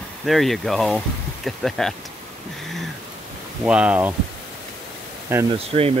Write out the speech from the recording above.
There you go. Look at that. Wow. And the stream